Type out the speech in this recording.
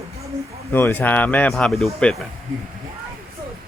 โน่นชาแม่พาไปดูเป็ดนะ